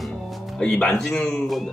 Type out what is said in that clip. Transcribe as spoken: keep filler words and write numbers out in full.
아, 이 만지는 건.